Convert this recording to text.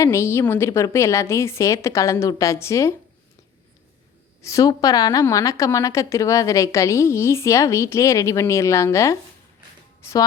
நெய், முந்திரி பருப்பு எல்லாத்தையும் சேர்த்து கலந்து விட்டாச்சு. சூப்பரான மணக்க மணக்க திருவாதிரை களி ஈஸியாக வீட்டிலையே ரெடி பண்ணிடலாங்க.